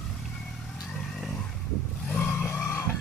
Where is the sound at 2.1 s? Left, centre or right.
Left.